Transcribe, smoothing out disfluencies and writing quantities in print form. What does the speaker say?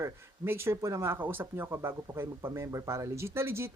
Make sure po na makakausap nyo ako bago po kayo magpa-member para legit na legit.